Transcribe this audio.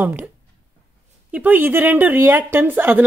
இப்போ இது ரெண்டும் ரியாக்டன்ஸ். அதனால.